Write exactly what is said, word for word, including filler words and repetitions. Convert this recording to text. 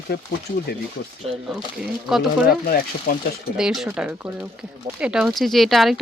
প্রচুর হেভি করছে। ওকে, কত করে? আপনার একশো পঞ্চাশ করে। দেড়শো টাকা করে। ওকে, এটা হচ্ছে যে এটা আরেকটা।